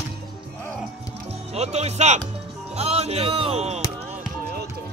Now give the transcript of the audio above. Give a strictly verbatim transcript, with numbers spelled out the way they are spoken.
Elton is up. Oh Shit, no! No, no, no, Elton.